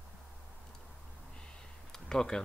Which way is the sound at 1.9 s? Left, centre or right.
Centre.